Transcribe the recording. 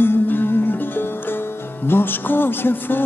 Μοσκόχεφο.